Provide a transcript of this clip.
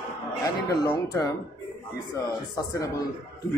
And in the long term, is sustainable tourism.